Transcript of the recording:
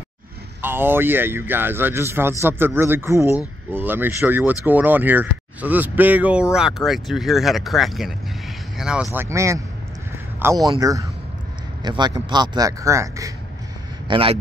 Oh yeah, you guys, I just found something really cool. Let me show you what's going on here. So this big old rock right through here had a crack in it. And I was like, man, I wonder if I can pop that crack. And I